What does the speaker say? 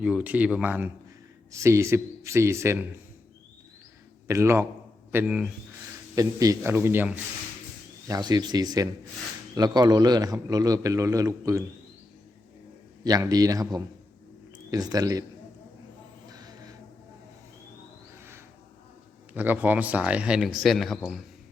อยู่ที่ประมาณ 44 เซน เป็นลอกเป็นปีกอลูมิเนียม ยาว 44 เซน แล้วก็ roller นะครับ roller เป็น roller ลูกปืน อย่างดีนะครับผม เป็นสแตนเลส แล้วก็พร้อมสายให้1เส้นนะครับผม